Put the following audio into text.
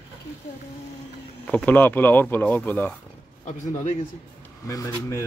पुलाव पुलाव और पुलाव और पुलाव। आप इसे डालेंगे कैसे? मैं।